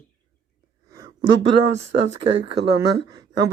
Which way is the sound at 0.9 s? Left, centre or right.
Centre.